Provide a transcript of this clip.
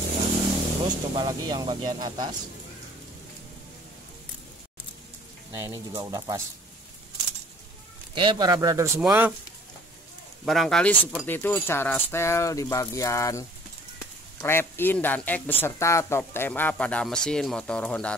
Terus coba lagi yang bagian atas. Nah, ini juga udah pas. Oke, para brother semua, barangkali seperti itu cara setel di bagian klep in dan X beserta top TMA pada mesin motor Honda.